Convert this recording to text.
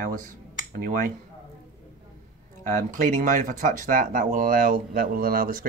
Hours on your way. Cleaning mode, if I touch that, that will allow the screen.